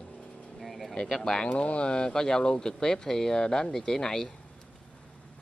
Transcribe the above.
Thì các bạn muốn có giao lưu trực tiếp thì đến địa chỉ này.